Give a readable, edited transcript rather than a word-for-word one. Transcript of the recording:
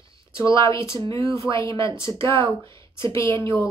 to allow you to move where you're meant to go, to be in your